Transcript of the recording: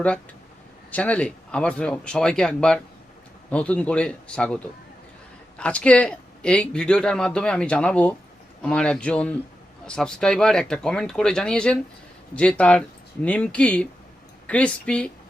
Product চ্যানেলে আবার সবাইকে একবার নতুন করে স্বাগত। আজকে এই ভিডিওটার মাধ্যমে আমি জানাবো, আমার একজন সাবস্ক্রাইবার একটা কমেন্ট করে জানিয়েছেন যে তার নিমকি ক্রিস্পি।